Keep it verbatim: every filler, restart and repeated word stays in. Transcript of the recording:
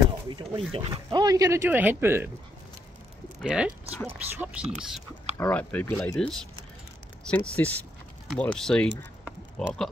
Oh, what are you doing? Oh, you're going to do a head burb. Yeah? Swap, swapsies. All right, boobulators. Since this lot of seed, well, I've got